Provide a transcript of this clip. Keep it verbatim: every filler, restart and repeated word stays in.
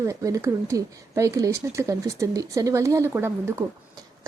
వెనుక నుండి పైకి లేచినట్లు కనిపిస్తుంది. శని వలయాలు కూడా ముందుకు.